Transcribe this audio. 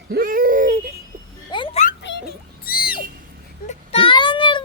എന്താ? താഴെ.